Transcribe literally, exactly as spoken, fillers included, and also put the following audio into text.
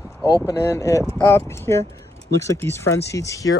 Opening it up here. Looks like these front seats here